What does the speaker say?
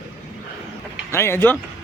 અહીંયા જો.